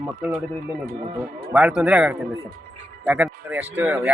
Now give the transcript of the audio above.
ಮಕ್ಕಳು ನೋಡಿದ್ರೆ ಇಲ್ಲೇ ನಿಂದಿರ್ಬೇಕು, ಭಾಳ ತೊಂದರೆ ಆಗತ್ತೆ ಸರ್. ಯಾಕಂದ್ರೆ ಎಷ್ಟು.